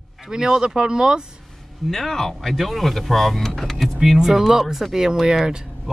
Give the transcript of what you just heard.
Do we know what the problem was? No, I don't know what the problem. It's being weird. The locks are being weird.